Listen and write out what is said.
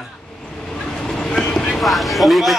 ลืมไป